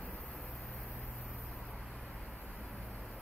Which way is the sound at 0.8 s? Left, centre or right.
Left.